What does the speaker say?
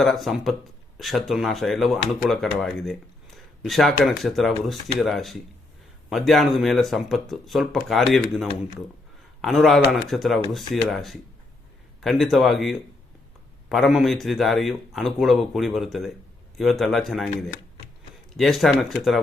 ಸಂಪತ್, ಶತ್ರುನಾಶ ಎಲ್ಲವೂ ಅನುಕೂಲಕರವಾಗಿದೆ. ವಿಶಾಖ ನಕ್ಷತ್ರ, ವೃಶ್ಚಿಕ ರಾಶಿ. ಮಧ್ಯಾಹ್ನದ ಮೇಲೆ ಸಂಪತ್ತು, ಸ್ವಲ್ಪ ಕಾರ್ಯವಿಘ್ನ ಉಂಟು. ಅನುರಾಧ ನಕ್ಷತ್ರ, ವೃಶ್ಚಿಕ ರಾಶಿ. ಖಂಡಿತವಾಗಿಯೂ ಪರಮ ಮೈತ್ರಿ ದಾರಿಯು ಅನುಕೂಲವೂ ಕೂಡಿ ಬರುತ್ತದೆ. ಇವತ್ತೆಲ್ಲ ಚೆನ್ನಾಗಿದೆ. ಜ್ಯೇಷ್ಠ ನಕ್ಷತ್ರ.